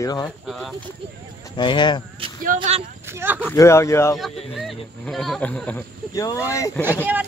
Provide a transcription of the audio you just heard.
Đó hả? Hay ha. Vô anh. Vui không, vui không? Vui.